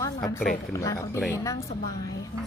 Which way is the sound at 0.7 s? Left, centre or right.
Left.